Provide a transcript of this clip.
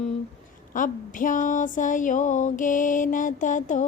అభ్యాసయోగేన తతో.